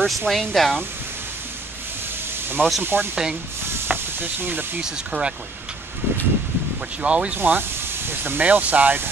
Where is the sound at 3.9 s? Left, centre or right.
Right.